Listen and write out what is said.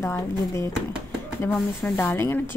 दाल, ये देख लें, जब हम इसमें डालेंगे ना।